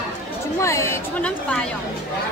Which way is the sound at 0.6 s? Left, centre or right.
Centre.